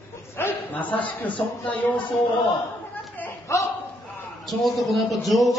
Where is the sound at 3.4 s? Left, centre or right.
Left.